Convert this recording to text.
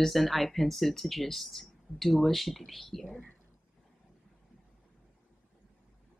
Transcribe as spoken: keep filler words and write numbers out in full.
Use an eye pencil to just do what she did here.